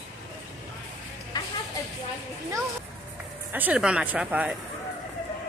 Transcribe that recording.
I have a dragon. No. I should have brought my tripod.